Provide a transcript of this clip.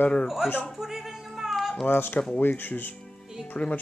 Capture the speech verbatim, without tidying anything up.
Oh, Better just don't put it in your mouth. the last couple weeks. She's pretty much.